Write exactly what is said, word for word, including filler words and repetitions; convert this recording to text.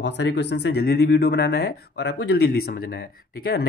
बहुत सारे क्वेश्चन हैं, जल्दी जल्दी वीडियो बनाना है और आपको जल्दी जल्दी समझना है, ठीक है।